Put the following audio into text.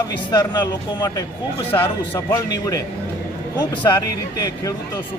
વિસ્તારના લોકો માટે ખૂબ સારું સફળ નીવડે, ખૂબ સારી રીતે ખેડૂતો.